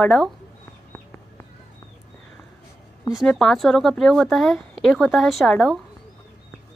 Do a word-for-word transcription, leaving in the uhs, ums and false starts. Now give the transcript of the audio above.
औडव, जिसमें पांच स्वरों का प्रयोग होता है। एक होता है षाडव।